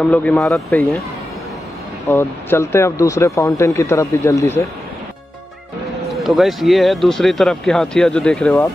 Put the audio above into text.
हम लोग इमारत पे ही हैं और चलते हैं अब दूसरे फाउंटेन की तरफ भी जल्दी से। तो गाइस ये है दूसरी तरफ की हाथिया जो देख रहे हो आप।